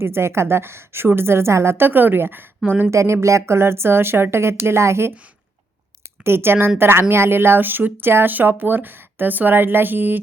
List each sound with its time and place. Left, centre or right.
0.0 s a woman's voice: right
2.9 s a woman's voice: right
6.2 s speech: right